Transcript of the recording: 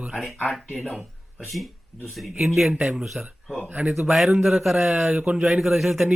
आणि 8 ते 9 अशी दुसरी बॅच. इंडियन टाईमनुसार. हो. आणि तू बाहेरून जर कोण जॉईन करत असेल त्यांनी.